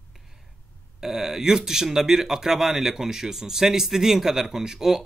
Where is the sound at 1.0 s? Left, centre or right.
Centre.